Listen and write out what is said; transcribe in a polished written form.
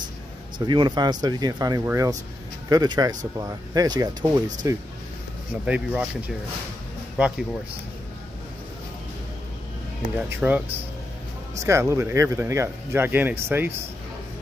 So if you want to find stuff you can't find anywhere else, go to Tractor Supply. They actually got toys too. And a baby rocking chair, rocky horse. And got trucks. It's got a little bit of everything. They got gigantic safes.